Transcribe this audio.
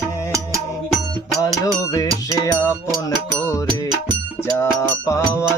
ভালোবেসে আপন করে যা পাওয়া।